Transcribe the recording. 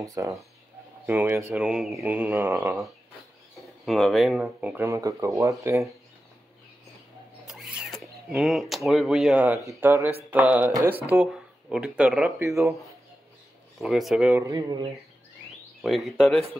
Me voy a hacer una avena con crema de cacahuate. Hoy voy a quitar esto ahorita rápido porque se ve horrible. Voy a quitar esto.